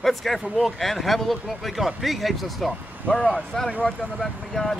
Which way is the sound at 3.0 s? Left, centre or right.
Left.